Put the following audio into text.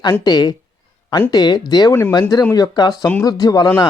అంటే దేవుని మందిరం యొక్క సమృద్ధి వలన.